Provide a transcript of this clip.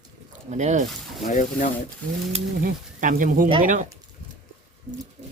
มาเด้อ มาเร็วพี่น้องเอ้ย ตำชำหุงไปเนาะ.